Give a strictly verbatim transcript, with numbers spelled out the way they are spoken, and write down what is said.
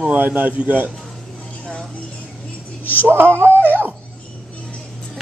Samurai knife you got. No.